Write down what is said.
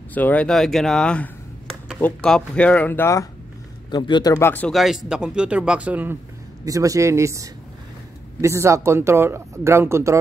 So right now I'm gonna hook up here on the computer box. So guys, the computer box on this machine is, this is a control, ground control.